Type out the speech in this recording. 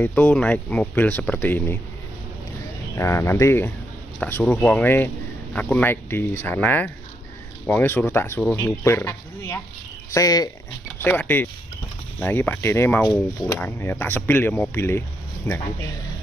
Itu naik mobil seperti ini. Nah, nanti tak suruh wonge, aku naik di sana, wonge tak suruh nyupir. Dulu ya. Se Pak D. Nah, ini Pak D ini mau pulang ya, tak spill ya mobilnya. Nah,